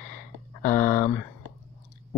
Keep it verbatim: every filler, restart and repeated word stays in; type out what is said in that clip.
Um,